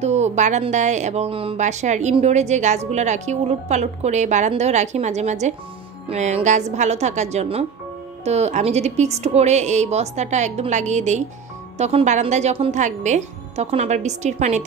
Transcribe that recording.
তো বারান্দায় এবং বাসার ইনডোরে যে গাছগুলো রাখি উলট পালট করে বারান্দায়ও রাখি মাঝে মাঝে গাছ ভালো থাকার জন্য। তো আমি যদি ফিক্সড করে এই বস্তাটা একদম লাগিয়ে দেই, তখন বারান্দায় যখন থাকবে তখন আবার বৃষ্টির পানিতে।